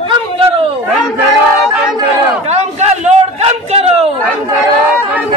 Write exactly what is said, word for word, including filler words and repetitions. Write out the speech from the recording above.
कम करो, कम करो, कम करो, काम का लोड कम करो, कम करो।